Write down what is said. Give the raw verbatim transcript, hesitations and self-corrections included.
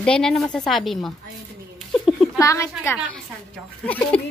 Then, ano masasabi mo? Pangit ka.